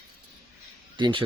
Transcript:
300।